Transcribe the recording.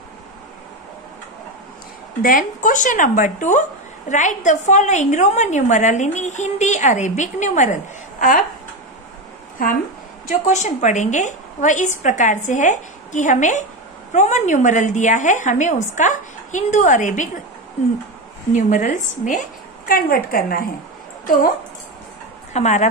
Then question number 2, write the following Roman numeral in Hindi Arabic numeral. अब हम जो question पढ़ेंगे वह इस प्रकार से है कि हमें रोमन न्यूमरल दिया है, हमें उसका हिंदू अरेबिक न्यूमरल्स में कन्वर्ट करना है। तो हमारा